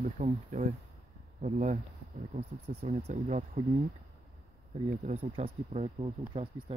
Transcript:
Bychom chtěli vedle rekonstrukce silnice udělat chodník, který je tedy součástí projektu, součástí.